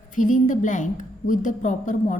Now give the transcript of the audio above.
Fill in the blank with the proper.